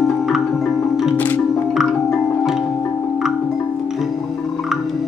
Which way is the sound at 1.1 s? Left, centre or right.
Left.